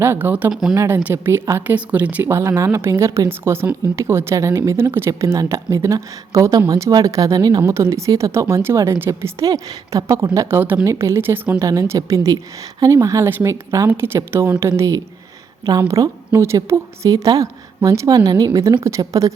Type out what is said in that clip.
గౌతమ్ ఉన్నాడని చెప్పి ఆ కేసు గురించి వాళ్ళ నాన్న ఫింగర్ ప్రింట్స్ కోసం ఇంటికి వచ్చాడని మిథునకు చెప్పిందంట. మిథున గౌతమ్ మంచివాడు కాదని నమ్ముతుంది. సీతతో మంచివాడని చెప్పిస్తే తప్పకుండా గౌతమ్ని పెళ్లి చేసుకుంటానని చెప్పింది అని మహాలక్ష్మి రామ్కి చెప్తూ ఉంటుంది. రామ్ బ్రో, నువ్వు చెప్పు, సీత మంచివాడినని మిథునకు చెప్పదు.